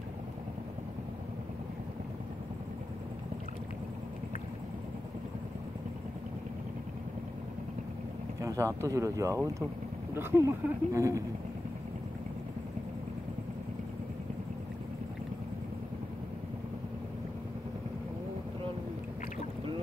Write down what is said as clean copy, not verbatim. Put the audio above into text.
Yang satu sudah jauh tuh. Udah kemana? Oh, terlalu tebel.